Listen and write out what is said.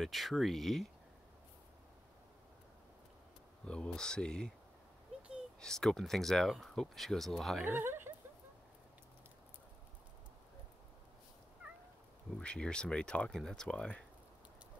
A tree. Although we'll see. She's scoping things out. Oh, she goes a little higher. Ooh, she hears somebody talking, that's why.